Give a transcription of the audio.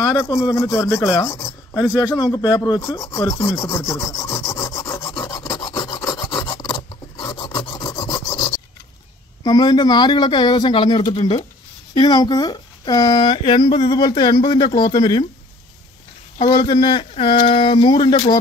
നാരൊക്കെ ഒന്ന് ഇങ്ങനെ ചുരണ്ടിക്കളയാം. അതിനുശേഷം നമുക്ക് പേപ്പർ വെച്ച് ഉരച്ച് മിനുസപ്പെടുത്തിയെടുക്കാം. നമ്മളതിന്റെ നാരുകളൊക്കെ ഏകദേശം കളഞ്ഞെടുത്തിട്ടുണ്ട്. ഇനി നമുക്കിത് 80 ഇതുപോലത്തെ 80-ന്റെ ക്ലോത്ത് വരും, അതുപോലെ തന്നെ 100-ന്റെ ക്ലോത്ത്.